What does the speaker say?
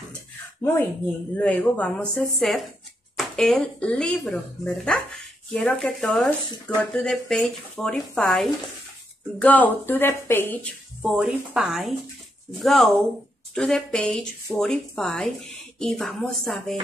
Muy bien, luego vamos a hacer el libro, ¿verdad? Quiero que todos go to the page 45. Go to the page 45. Go to the page 45. Y vamos a ver.